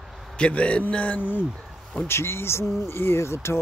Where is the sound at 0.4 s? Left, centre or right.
Left.